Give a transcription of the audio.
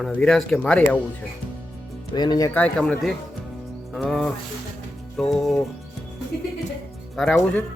પણ વિરાંશ કે મારે આવવું છે, તો એને અહીંયા કાંઈ કામ નથી. તો તારે આવવું છે?